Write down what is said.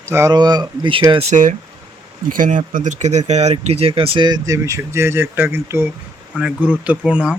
তো আরও বিষয় আছে এখানে আপনাদেরকে দেখায়। আরেকটি জ্যাক আছে, যে জ্যাকটা কিন্তু অনেক গুরুত্বপূর্ণ।